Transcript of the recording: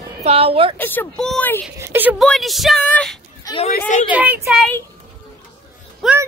Fireworks. It's your boy Deshaun. You already said that. Tay Tay. We're